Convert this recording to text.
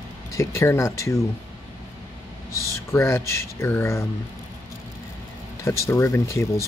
Take care not to scratch or touch the ribbon cables.